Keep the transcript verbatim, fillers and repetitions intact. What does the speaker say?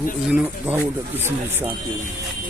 ဦးဇင်းတို့သွားဖို့အတွက်ပစ္စည်းတွေစပြင်။